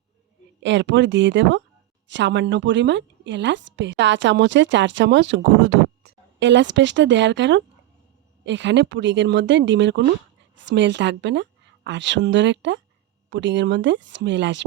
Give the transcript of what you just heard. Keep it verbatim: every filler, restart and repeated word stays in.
এরপর দিয়ে দেব সামান্য পরিমাণ এলাচ পেস্ট, চা চামচে চার চামচ গুঁড়ো দুধ। এলাচ পেস্টটা দেওয়ার কারণ এখানে পুডিংয়ের মধ্যে ডিমের কোনো স্মেল থাকবে না আর সুন্দর একটা পুডিংয়ের মধ্যে স্মেল আসবে।